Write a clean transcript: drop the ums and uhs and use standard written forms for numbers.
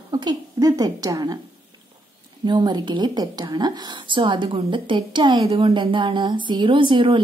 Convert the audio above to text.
Okay, ഇത് തെറ്റാണ്, numerically തെറ്റാണ്. സോ അതുകൊണ്ട് തെറ്റായതുകൊണ്ട് എന്താണ് 0 0.